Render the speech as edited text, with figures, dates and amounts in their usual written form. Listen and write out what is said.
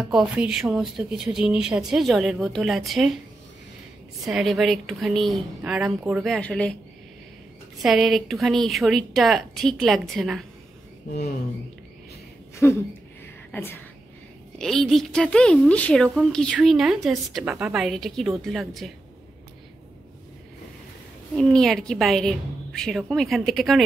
কফির সমস্ত কিছু জিনিস আছে, জলের বোতল আছে। স্যার এবার একটুখানি আরাম করবে, আসলে স্যারের একটুখানি শরীরটা ঠিক লাগছে না। আচ্ছা, এই দিকটাতে এমনি সেরকম কিছুই না, জাস্ট বাবা বাইরেটা কি রোদ লাগছে, এমনি আর কি বাইরের সেরকম এখান থেকে, কারণ।